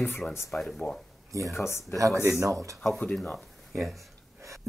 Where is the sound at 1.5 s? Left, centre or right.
Left.